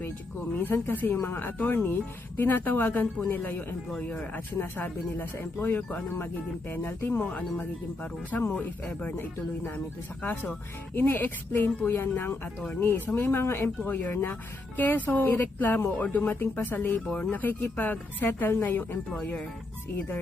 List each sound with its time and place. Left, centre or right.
0.6 s speech: left
10.9 s speech: left
17.1 s speech: centre
17.3 s speech: left